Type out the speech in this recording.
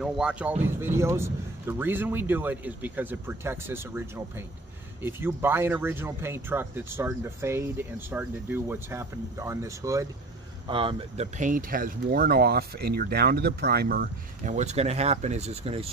Don't watch all these videos. The reason we do it is because it protects this original paint. If you buy an original paint truck that's starting to fade and starting to do what's happened on this hood, the paint has worn off and you're down to the primer, and what's going to happen is it's going to